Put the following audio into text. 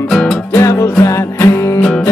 Devil's right hand.